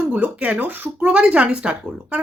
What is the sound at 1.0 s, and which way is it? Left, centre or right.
Speech, right.